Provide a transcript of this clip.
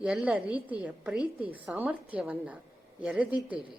ಎಲ್ಲ ರೀತಿಯ ಪ್ರೀತಿ ಸಾಮರ್ಥ್ಯವನ್ನು ಎರೆದಿದ್ದೇವೆ.